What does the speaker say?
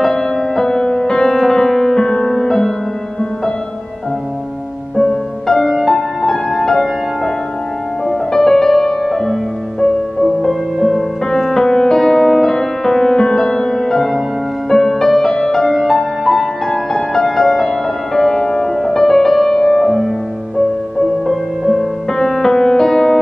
(no speech)